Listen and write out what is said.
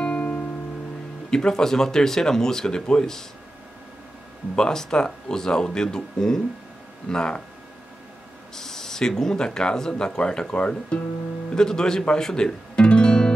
E para fazer uma terceira música depois, basta usar o dedo 1 na segunda casa da quarta corda e o dedo 2 embaixo dele.